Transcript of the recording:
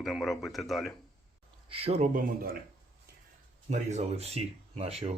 Будемо робити далі. Що робимо далі? Нарізали всі наші.